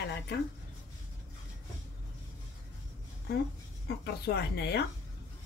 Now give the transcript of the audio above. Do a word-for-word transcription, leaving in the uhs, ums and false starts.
هكا نقرصوها هنايا.